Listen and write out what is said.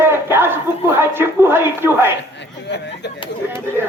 Cash book high, cheque high, issue high.